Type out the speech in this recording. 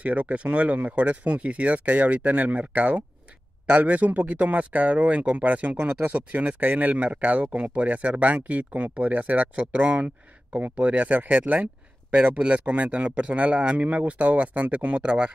Considero que es uno de los mejores fungicidas que hay ahorita en el mercado. Tal vez un poquito más caro en comparación con otras opciones que hay en el mercado, como podría ser Bankit, como podría ser Axotron, como podría ser Headline. Pero pues les comento, en lo personal a mí me ha gustado bastante cómo trabaja.